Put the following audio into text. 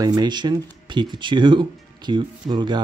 Claymation, Pikachu, cute little guy.